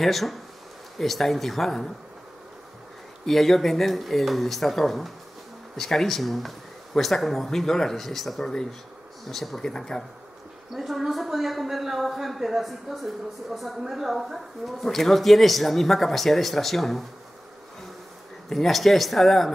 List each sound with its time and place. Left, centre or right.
0.0 s speech: centre
3.3 s speech: centre
10.7 s speech: centre
18.5 s speech: centre